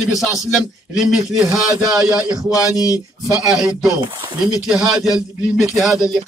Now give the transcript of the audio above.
النبي صلى الله عليه وسلم: لمثل هذا يا إخواني فأعدوا، لمثل هذا.